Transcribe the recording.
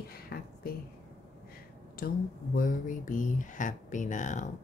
Happy. Don't worry, be happy now.